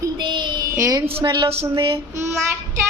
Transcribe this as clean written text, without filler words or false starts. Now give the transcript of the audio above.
ఏం స్మెల్ వస్తుంది? మటన్.